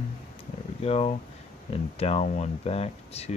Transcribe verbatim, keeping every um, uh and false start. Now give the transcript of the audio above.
There we go. And down one back two.